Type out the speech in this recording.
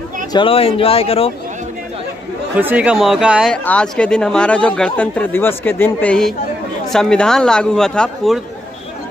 चलो एंजॉय करो, खुशी का मौका है। आज के दिन हमारा जो गणतंत्र दिवस के दिन पे ही संविधान लागू हुआ था। पूर्व।